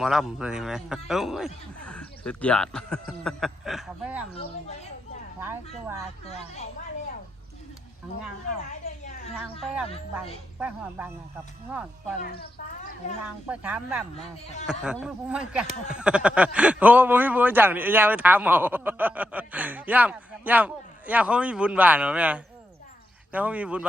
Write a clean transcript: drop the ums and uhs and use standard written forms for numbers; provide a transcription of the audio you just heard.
มอลำเลยไหมโอ้ย สุดยอด เขาไปรำ หลายตัวตัว งางเอา งางไปรำบ้านไปหอดบ้านน่ะกับนอนก่อน งางไปถามรำมา ผมไม่ผู้มาจัง โอ้บ่มีผู้จังนี่ย่างไปถามเอา ย่ามย่ามย่ามเขามีบุญบานเหรอแม่ ย่ามเขามีบุญ